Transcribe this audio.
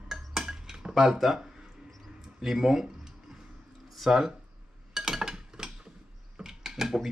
Palta, limón, sal, un poquito.